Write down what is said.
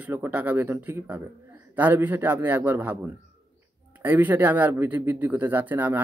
লক্ষ টাকা বেতন ঠিকই পাবে। তাহলে বিষয়টি আপনি একবার ভাবুন। এই বিষয়টি আমি আর বৃদ্ধি করতে যাচ্ছি না। আমি।